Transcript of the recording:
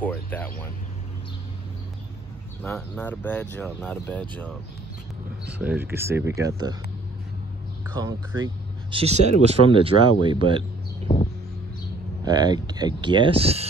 Poured that one. Not a bad job, not a bad job. So as you can see, we got the concrete. She said it was from the driveway, but I guess.